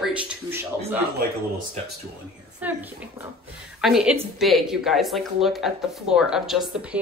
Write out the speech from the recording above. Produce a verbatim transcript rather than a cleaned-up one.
Reach two shelves up. You can get like a little step stool in here for you. Okay, well, I mean, it's big, you guys. Like, look at the floor of just the